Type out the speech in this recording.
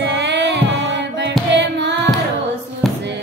बैठे मारो।